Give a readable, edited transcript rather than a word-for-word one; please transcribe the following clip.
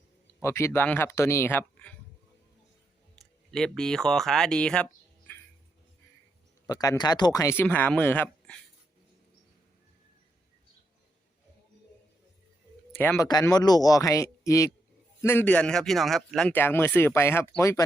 บ่ผิดหวังครับตัวนี้ครับ เล็บดีคอขาดีครับ ประกันขาทกให้15 มื้อครับ แถมประกันมดลูกออกให้อีก 1 เดือนครับพี่น้องครับ หลังจากมื้อซื้อไปครับบ่มีปัญ